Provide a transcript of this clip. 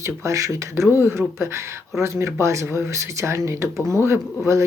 Першої та другої групи розмір базової соціальної допомоги.